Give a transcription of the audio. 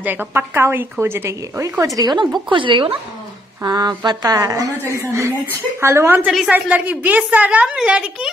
जाएगा पक्का। वही खोज रही है, वही खोज रही हो ना, बुक खोज रही हो ना? हाँ पता है। हनुमान चालीसा इस लड़की, बेशरम लड़की।